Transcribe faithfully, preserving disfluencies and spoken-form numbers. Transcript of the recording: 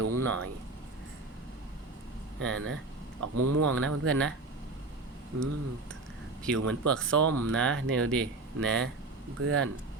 รุ้งหน่อย อ่านะ ออกม่วงๆนะเพื่อนๆนะ อืม ผิวเหมือนเปลือกส้มนะเนี่ยดูดินะเพื่อน